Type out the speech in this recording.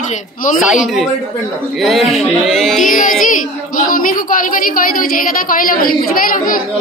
ସାଇଡରେ। ଠିକ ଅଛି, ମୁଁ ମମିକୁ କଲ୍ କରି କହିଦଉଛି ଏଇ କଥା କହିଲ ବୋଲି, ବୁଝିପାରିଲ?